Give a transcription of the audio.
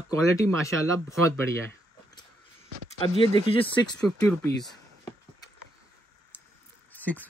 Quality माशाल्लाह बहुत बढ़िया है। अब ये देखिए 650 रुपीज़। 6।